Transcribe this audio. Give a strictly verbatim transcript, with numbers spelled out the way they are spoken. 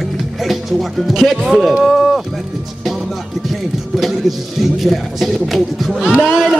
Hey, so I can Kickflip. Methods. I'm not the king, but niggas is decaf. I stick 'em both the cream. Nine.